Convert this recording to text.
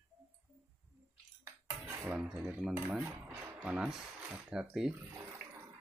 Pelan saja teman-teman, panas, hati-hati.